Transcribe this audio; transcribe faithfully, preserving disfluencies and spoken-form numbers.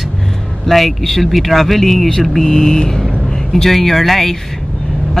Like, you should be traveling, you should be enjoying your life.